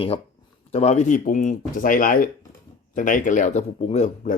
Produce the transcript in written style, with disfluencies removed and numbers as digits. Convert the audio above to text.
นี่ครับ แต่ว่าวิธีปรุงจะใส่หลายจั่งใดก็แล้วแต่ผู้ปรุงเด้อ แล้ว